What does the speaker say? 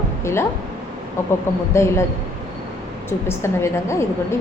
ఇలా ఒక్కొక్క ముద్ద ఇలా చూపిస్తున్న విధంగా ఇదిగోండి.